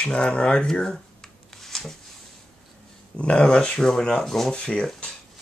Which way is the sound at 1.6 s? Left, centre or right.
Centre.